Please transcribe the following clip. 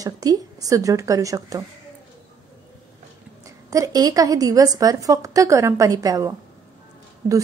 शक्ती सुदृढ करू शकतो. तर एक आहे दिवसभर फक्त गरम पाणी प्यावं.